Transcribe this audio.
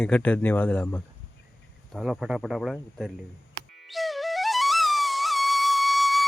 ઘટે જ નહીં વાદળામાં. તો હાલો ફટાફટ આપણે ઉતારી લેવી.